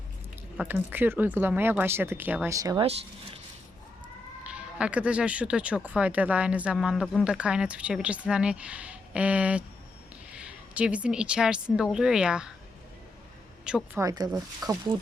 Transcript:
Bakın kür uygulamaya başladık yavaş yavaş. Arkadaşlar şu da çok faydalı aynı zamanda. Bunu da kaynatıp içebilirsiniz. Hani cevizin içerisinde oluyor ya. Çok faydalı. Kabuğu.